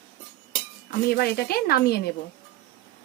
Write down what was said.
আমি এবার এটাকে নামিয়ে নেব।